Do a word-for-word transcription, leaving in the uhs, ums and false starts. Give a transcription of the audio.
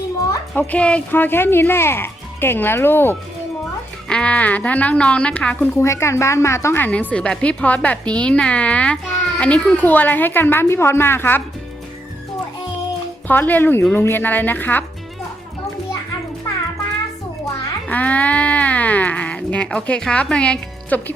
มด โอเค พอแค่นี้แหละ เก่งแล้วลูก มีมด อ่า ถ้าน้องๆนะคะ คุณครูให้การบ้านมาต้องอ่านหนังสือแบบพี่พอสแบบนี้นะ อันนี้คุณครูอะไรให้การบ้านพี่พอสมาครับ ครูเอ พอสเรียนอยู่โรงเรียนอะไรนะครับ โรงเรียนอนุบาลบ้านสวน อ่าไงโอเคครับยังไงจบคลิป.